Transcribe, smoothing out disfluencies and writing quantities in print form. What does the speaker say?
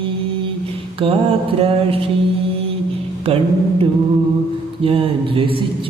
കാത്രാക്ഷി കണ്ടു ഞാൻ രസിച്ചു.